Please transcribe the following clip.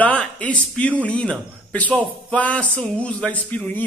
Da espirulina. Pessoal, façam uso da espirulina.